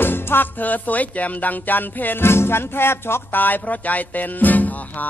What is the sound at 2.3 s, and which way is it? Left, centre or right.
Speech, left.